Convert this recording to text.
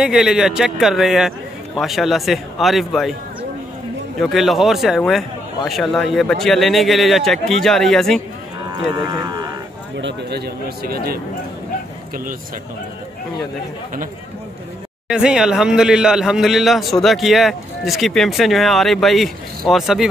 के लिए जो है चेक कर रहे हैं माशाल्लाह से आरिफ भाई, जो कि लाहौर से आए हुए हैं माशाल्लाह। ये बच्चियाँ लेने के लिए जो चेक की जा रही है ऐसी। ये देखें, बड़ा प्यारा जानवर सीगा जी, कलर सेट होता है, ये देखें है ना। ऐसे ही अल्हम्दुलिल्लाह अल्हम्दुलिल्लाह सौदा किया है, जिसकी पेमेंटें जो है आरिफ भाई और सभी।